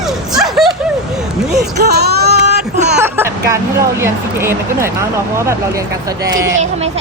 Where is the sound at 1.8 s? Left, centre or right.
Right.